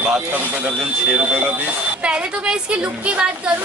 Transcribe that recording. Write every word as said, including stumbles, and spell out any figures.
बहत्तर रुपये दर्जन, छः रुपये का पीस। पहले तो मैं इसकी लुक की बात करूँ।